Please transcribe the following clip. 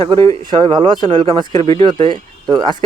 আশা করি সবাই ভালো আছেন। Welcome আজকের ভিডিওতে। তো আজকে।